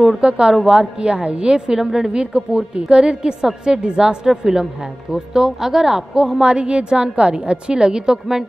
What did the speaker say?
करोड़ का कारोबार किया है। ये फिल्म रणबीर कपूर की करियर की सबसे डिजास्टर फिल्म है। दोस्तों, अगर आपको हमारी ये जानकारी अच्छी लगी तो कमेंट।